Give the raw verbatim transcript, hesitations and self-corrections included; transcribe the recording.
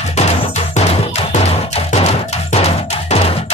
(no speech)